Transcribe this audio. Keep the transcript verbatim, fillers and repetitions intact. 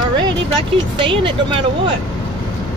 Already, but I keep saying it no matter what.